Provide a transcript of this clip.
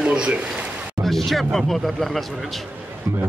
To jest ciepła woda dla nas wręcz.